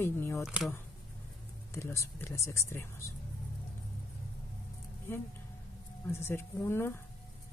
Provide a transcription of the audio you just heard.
Y ni otro de los extremos. Bien, vamos a hacer uno.